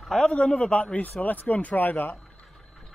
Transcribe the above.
I have got another battery, so let's go and try that.